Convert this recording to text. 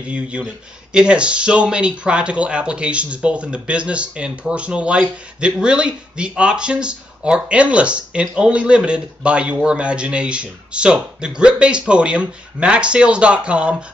Review unit. It has so many practical applications both in the business and personal life that really the options are endless and only limited by your imagination. So the grip-based podium, macsales.com.